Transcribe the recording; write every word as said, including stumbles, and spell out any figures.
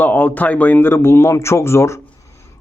Altay Bayındır'ı bulmam çok zor.